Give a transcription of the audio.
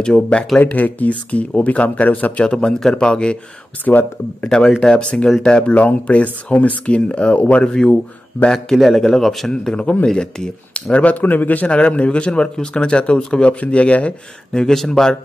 जो बैकलाइट है कीज की वो भी काम करे, उसे आप चाहो तो बंद कर पाओगे। उसके बाद double tap, single tap, long press, home screen, overview, back के लिए अलग अलग ऑप्शन देखने को मिल जाती है। अगर बात करूँ नेविगेशन, अगर आप navigation bar use करना चाहते हो उसका भी ऑप्शन दिया गया है। Navigation bar.